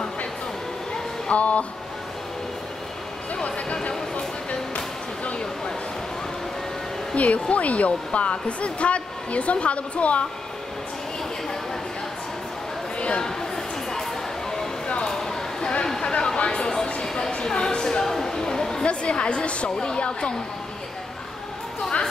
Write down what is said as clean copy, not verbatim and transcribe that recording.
太重。哦。所以我才刚才问说是跟体重有关系。也会有吧，可是他也算爬得不错啊。轻一点的会比较轻松。对呀。不知道，他在滑90几公斤。那是还是手力要重。